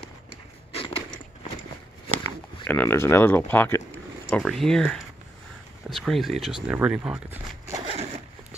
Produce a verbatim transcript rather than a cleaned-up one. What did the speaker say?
And then there's another little pocket over here. That's crazy. It's just never ending pockets.